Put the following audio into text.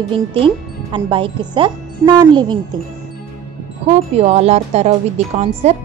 Living thing and bike is a non-living thing. Hope you all are thorough with the concept.